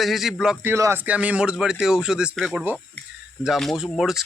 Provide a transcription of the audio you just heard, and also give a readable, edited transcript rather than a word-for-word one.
এসেছি ব্লগটি হলো আজকে আমি মরিচ বাড়িতে ঔষধ স্প্রে করব, যা মরিচ।